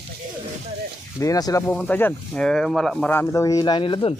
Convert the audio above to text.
Hindi na sila pupunta dyan. Eh, marami daw hihilahin nila dun.